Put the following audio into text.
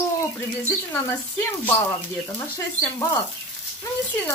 Приблизительно на 7 баллов где-то, на 6-7 баллов. Ну, не сильно.